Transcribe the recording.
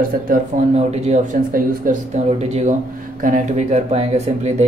कर सकते हैं और फ़ोन में OTG options का यूज़ कर सकते हैं और OTG को कनेक्ट भी कर पाएंगे। सिंपली।